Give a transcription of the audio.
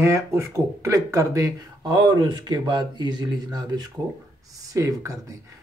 हैं उसको क्लिक कर दें और उसके बाद इजीली जनाब इसको सेव कर दें।